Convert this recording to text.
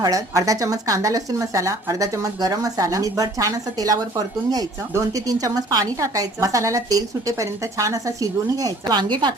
हळद, अर्धा चमच कांदा लसूण मसाला, अर्धा चमच गरम मसाला. मिनिटभर छान असं तेलावर परतून घ्यायचं. 2 ते 3 चमच पाणी टाकायचं. मसाल्याला तेल सुटेपर्यंत छान असं शिजवून घ्यायचं. वांगे टाकायचे.